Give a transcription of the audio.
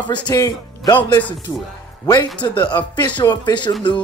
Conference team, don't listen to it. Wait till the official news.